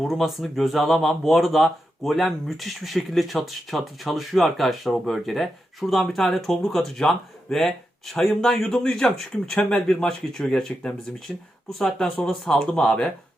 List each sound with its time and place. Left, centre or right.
0.0 s speech: centre
9.6 s speech: centre